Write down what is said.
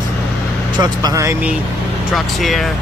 Trucks behind me, trucks here.